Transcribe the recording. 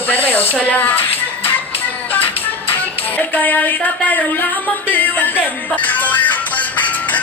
Perreo sola. Calladita pero la motiva.